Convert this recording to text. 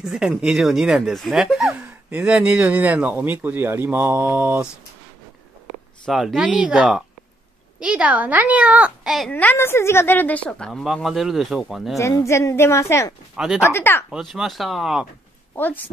2022年ですね。2022年のおみくじやりまーす。さあ、リーダー。リーダーは何の数字が出るでしょうか？何番が出るでしょうかね。全然出ません。あ、出た。あ、出た。落ちました。落ち。